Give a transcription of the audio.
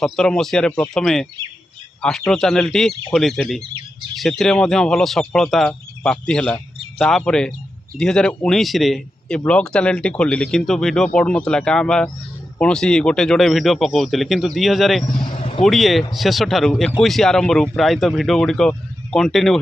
17 ମସିହାରେ ପ୍ରଥମେ ଆଷ୍ଟ୍ରୋ ଚ୍ୟାନେଲଟି ଖୋଲିଥିଲି, ସେଥିରେ ମଧ୍ୟ ଭଲ ସଫଳତା ପ୍ରାପ୍ତି ହେଲା। ତାପରେ 2019ରେ ଏ ବ୍ଲଗ୍ ଚ୍ୟାନେଲଟି ଖୋଲିଲି, କିନ୍ତୁ ଭିଡ଼ିଓ ପଡ଼ୁନଥିଲା, କାଁ ଭାଁ କୌଣସି ଗୋଟେ ଯୋଡ଼େ ଭିଡ଼ିଓ ପକାଉଥିଲି। କିନ୍ତୁ 2020 ଶେଷଠାରୁ 21 ଆରମ୍ଭରୁ ପ୍ରାୟତଃ ଭିଡ଼ିଓ ଗୁଡ଼ିକ କଣ୍ଟିନ୍ୟୁ।